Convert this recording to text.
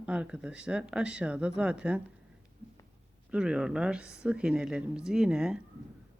Arkadaşlar, aşağıda zaten duruyorlar. Sık iğnelerimizi yine.